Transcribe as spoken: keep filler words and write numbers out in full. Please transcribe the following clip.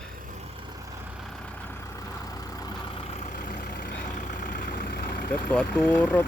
Cov tuav tu rau.